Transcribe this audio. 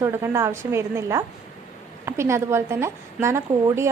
കൊടുക്കേണ്ട ആവശ്യം വരുന്നില്ല. പിന്നെ അതുപോലെ തന്നെ നന കൂടി.